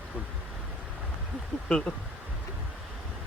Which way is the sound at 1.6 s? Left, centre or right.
Centre.